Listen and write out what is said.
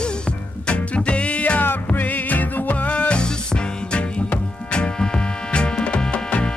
Today I pray the world to see.